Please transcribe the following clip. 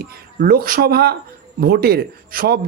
লোকসভা ভোটের সব।